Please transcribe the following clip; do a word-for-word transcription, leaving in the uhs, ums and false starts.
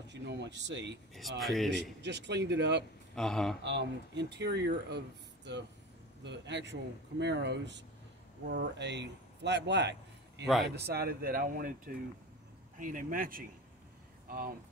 You normally see. It's pretty. Uh, Just, just cleaned it up. Uh-huh. Um, interior of the the actual Camaros were a flat black, and Right. I decided that I wanted to paint a matching. Um,